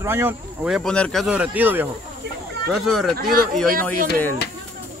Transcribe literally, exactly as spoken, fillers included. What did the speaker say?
Otro año voy a poner queso derretido, viejo. Queso derretido y hoy no hice el...